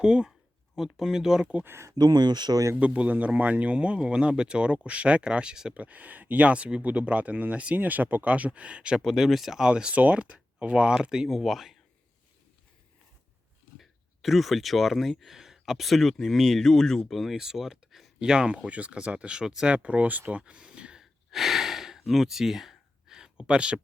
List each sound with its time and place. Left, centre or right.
0.0 s speech: centre
0.8 s speech: centre
1.6 s speech: right
2.7 s speech: right
5.7 s speech: right
9.0 s speech: centre
9.9 s speech: right
10.3 s speech: centre
11.3 s speech: centre
13.7 s speech: centre
18.2 s speech: centre
19.7 s speech: right
21.0 s gasp: centre